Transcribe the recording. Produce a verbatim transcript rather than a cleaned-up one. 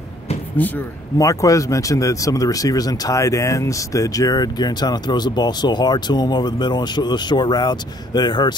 For sure. Marquez mentioned that some of the receivers and tight ends, that Jarrett Guarantano throws the ball so hard to him over the middle and those short routes that it hurts.